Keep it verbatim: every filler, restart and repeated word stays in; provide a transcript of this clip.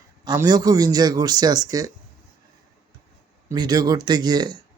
আমিও খুব এনজয় করছি আজকে ভিডিও করতে গিয়ে।